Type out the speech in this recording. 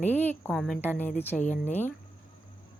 Comment అనేది చేయండి.